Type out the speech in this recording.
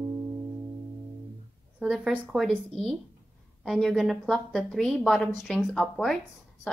So the first chord is E, and you're gonna pluck the three bottom strings upwards. So